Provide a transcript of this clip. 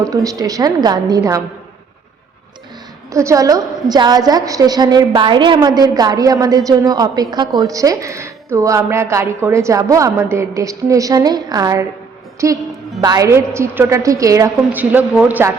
নতুন স্টেশন গান্ধীধাম। তো চলো যাওয়া যাক। স্টেশনের বাইরে আমাদের গাড়ি আমাদের জন্য অপেক্ষা করছে, তো আমরা গাড়ি করে যাব আমাদের ডেস্টিনেশনে। আর ঠিক বাইরের চিত্রটা ঠিক এইরকম ছিল ভোর 4।